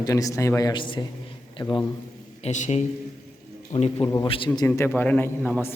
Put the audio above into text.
একজন ইসলামী ভাই আসছে এবং এসেই উনি পূর্ব পশ্চিম চিনতে পারে নাই, নামাজ।